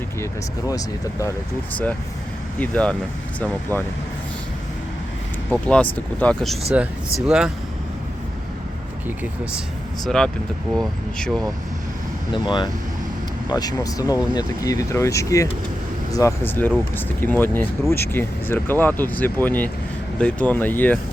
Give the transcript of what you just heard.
Якась корозія і так далі. Тут все ідеально в цьому плані. По пластику також все ціле. Таких якихось царапін, такого нічого немає. Бачимо встановлені такі вітровички, захист для рук, ось такі модні ручки, зеркала тут з Японії, Дайтона є.